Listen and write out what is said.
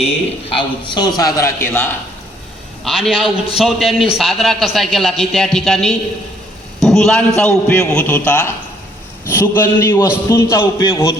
हा उत्सव साजरा केला आणि हा उत्सव त्यांनी साजरा कसा केला की त्या ठिकाणी फुलांचा उपयोग होत होता, सुगंधी वस्तूंचा उपयोग होत.